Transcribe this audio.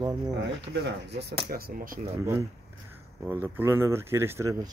Bormi, yo'qmi? Ha, qilib beramiz. Доставка si mashinalar bor. Bo'ldi. Pulini bir kelishtirib bir.